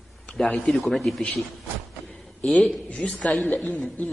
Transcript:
D'arrêter de commettre des péchés. Et jusqu'à il